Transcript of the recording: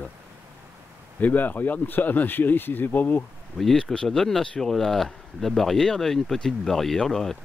Eh ben, regarde ça, ma chérie, si c'est pas beau. Vous voyez ce que ça donne là sur la barrière, là, une petite barrière là.